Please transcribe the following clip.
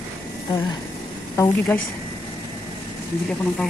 Tauge guys. Bibili ako ng tauge.